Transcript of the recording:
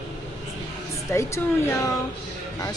Stay tuned, y'all.